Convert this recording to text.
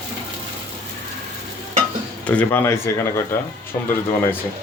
তো যে বানাইছে এখানে কয়টা সুন্দরই তো বানাইছে।